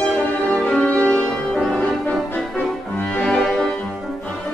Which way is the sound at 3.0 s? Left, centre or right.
Left.